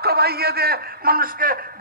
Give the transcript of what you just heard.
বাইয়ে দিয়ে মানুষকে।